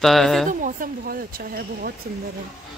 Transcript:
वैसे तो मौसम बहुत अच्छा है, बहुत सुंदर है।